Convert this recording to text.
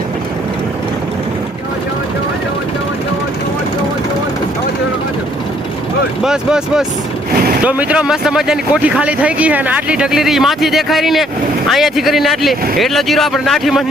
બસ બસ બસ. તો મિત્રો, મસ્ત મજાની કોઠી ખાલી થઈ ગઈ છે અને આટલી ઢગલી રહી માથી દેખાય રહી ને અહીંયાથી કરીને આટલી, એટલો જીરો આપણે નાઠીમાં.